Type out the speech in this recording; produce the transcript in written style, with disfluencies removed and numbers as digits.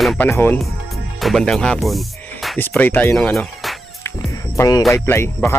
Ng panahon o bandang hapon, spray tayo ng ano, pang white fly. Baka